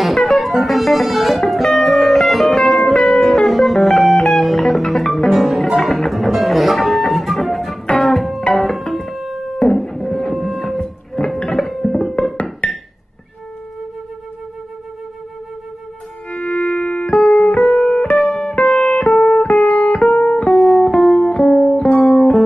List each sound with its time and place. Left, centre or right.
0.0 s music: centre
10.8 s music: centre
16.3 s music: centre
18.1 s music: centre
18.6 s music: centre
20.1 s music: centre